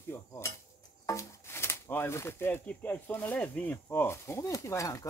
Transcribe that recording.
Aqui, ó, ó. Ó, aí você pega aqui porque a sona levinha, ó. Vamos ver se vai arrancar.